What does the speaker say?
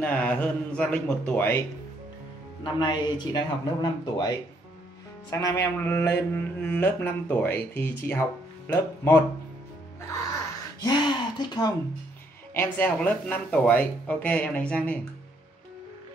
Là hơn Gia Linh 1 tuổi. Năm nay chị đang học lớp 5 tuổi. Sang năm em lên lớp 5 tuổi thì chị học lớp 1. Yeah, thích không? Em sẽ học lớp 5 tuổi. Ok, em đánh răng đi.